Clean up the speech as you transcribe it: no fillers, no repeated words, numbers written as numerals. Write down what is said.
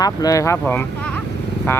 ครับเลยครับผม